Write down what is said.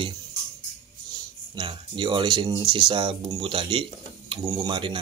Nah, diolesin sisa bumbu tadi, bumbu.